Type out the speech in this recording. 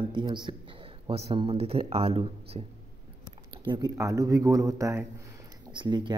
बनती है उससे वह संबंधित है आलू से, क्योंकि आलू भी गोल होता है, इसलिए क्या।